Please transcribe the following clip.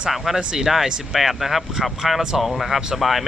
3 ข้างละ 4 ได้ 18 นะครับ ขับข้างละ 2 นะครับ สบาย